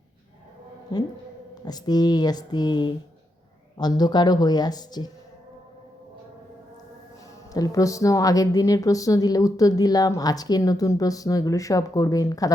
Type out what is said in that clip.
আস্তে আস্তে অন্ধকারও হয়ে আসছে। তাহলে প্রশ্ন, আগের দিনের প্রশ্ন দিলে উত্তর দিলাম, আজকের নতুন প্রশ্ন, এগুলো সব করবেন খাতা।